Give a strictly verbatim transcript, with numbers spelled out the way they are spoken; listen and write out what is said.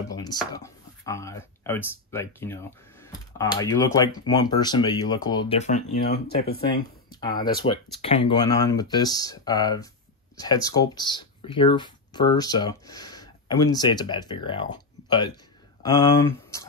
Siblings, though. Uh, I would like, you know, uh, you look like one person, but you look a little different, you know, type of thing. Uh, that's what's kind of going on with this uh, head sculpts here for, so I wouldn't say it's a bad figure at all. But um,